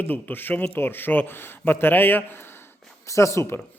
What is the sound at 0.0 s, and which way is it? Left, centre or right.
A man's voice, left.